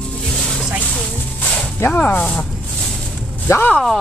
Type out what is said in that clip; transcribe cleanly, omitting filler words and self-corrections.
We do some sightseeing. Yeah. Yeah.